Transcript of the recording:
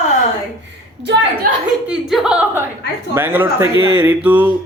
জয় জয় কি জয়। ব্যাঙ্গালোর থেকে ঋতু।